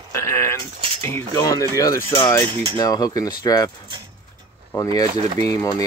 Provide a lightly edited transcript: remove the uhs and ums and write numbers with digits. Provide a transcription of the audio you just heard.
And he's going to the other side. He's now hooking the strap on the edge of the beam on the